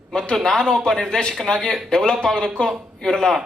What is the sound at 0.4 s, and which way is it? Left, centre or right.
Speech, centre.